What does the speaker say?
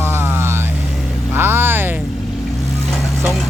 ไป ส่ง